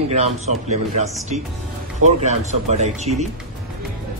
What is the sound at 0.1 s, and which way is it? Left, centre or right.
Speech, right.